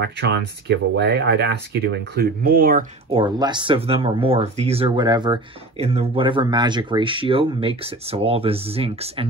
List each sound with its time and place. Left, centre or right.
0.0 s speech: right
3.1 s speech: centre